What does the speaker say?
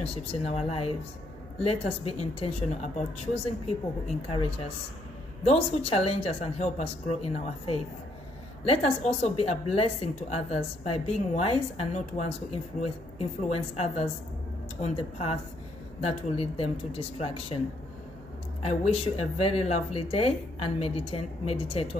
Relationships in our lives, let us be intentional about choosing people who encourage us, those who challenge us and help us grow in our faith. Let us also be a blessing to others by being wise and not ones who influence others on the path that will lead them to destruction. I wish you a very lovely day and meditate.